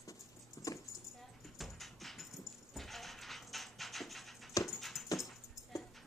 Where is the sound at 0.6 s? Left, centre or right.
Left.